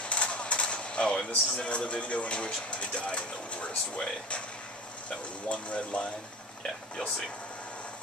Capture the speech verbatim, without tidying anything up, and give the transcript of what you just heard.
Oh, and this is another video in which I die in the worst way. That one red line, yeah, you'll see.